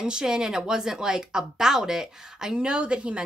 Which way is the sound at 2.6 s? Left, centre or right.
Right.